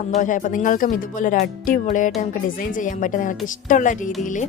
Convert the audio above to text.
സന്തോഷമായി. അപ്പോൾ നിങ്ങൾക്കും ഇതുപോലെ ഒരു അടിപൊളിയായിട്ട് നമുക്ക് ഡിസൈൻ ചെയ്യാൻ പറ്റും, നിങ്ങൾക്ക് ഇഷ്ടമുള്ള രീതിയിൽ.